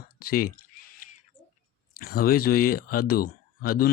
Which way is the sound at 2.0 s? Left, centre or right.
Left.